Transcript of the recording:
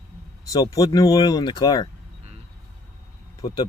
So put new oil in the car. Put the